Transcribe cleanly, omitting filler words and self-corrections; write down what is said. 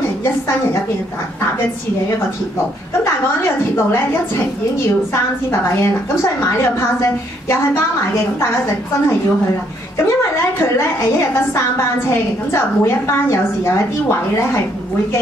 人一生人一邊搭一次嘅一個鐵路。咁但係講緊呢個鐵路咧，一程已經要3800 yen 啦。咁所以買呢個 pass 咧，又係包埋嘅，咁大家就真係要去啦。咁因為咧佢咧一日得三班車嘅，咁就每一班有時有一啲位咧係唔會經。